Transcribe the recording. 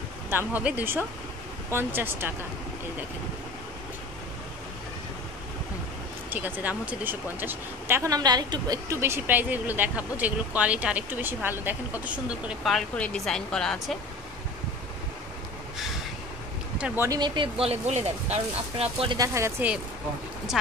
দাম হবে 250 টাকা। এই দেখেন, ঠিক আছে, দাম হচ্ছে 250। তো এখন আমরা আরেকটু একটু বেশি প্রাইসে এগুলো দেখাবো, যেগুলো কোয়ালিটি আরেকটু বেশি ভালো। দেখেন কত সুন্দর করে পার্ল করে ডিজাইন করা আছে। এটার বডি মেপে বলে দেন, কারণ আপনারা পরে দেখা গেছে।